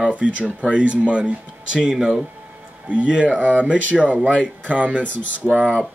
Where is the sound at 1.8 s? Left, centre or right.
Centre; by 5.0 s right.